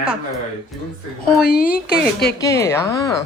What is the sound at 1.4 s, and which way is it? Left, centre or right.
Speech, left.